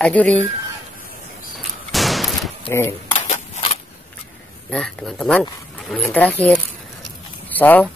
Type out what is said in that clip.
Ajuri. Keren. Nah teman-teman, ini yang terakhir. So,